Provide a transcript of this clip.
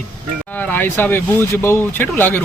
યાર, આ હિસાબે ભુજ બહુ છેટું લાગે.